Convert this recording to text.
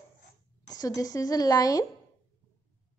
So this is a line.